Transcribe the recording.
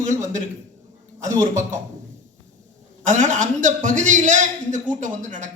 வந்திருக்கு. அது ஒரு பக்கம். அதனால அந்த பகுதியில் இந்த கூட்டம் வந்து நடக்கும்.